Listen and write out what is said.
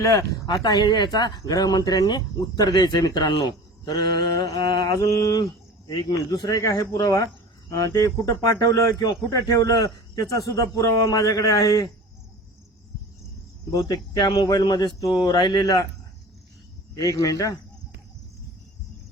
आता हे याचा गृहमंत्र्यांनी उत्तर द्यायचं मित्रांनो. तर अजून एक मिनिट, दुसरा एक आहे पुरावा. ते कुठं पाठवलं किंवा कुठं ठेवलं त्याचा सुद्धा पुरावा माझ्याकडे आहे. बहुतेक त्या मोबाईलमध्येच तो राहिलेला. एक मिनिट हा.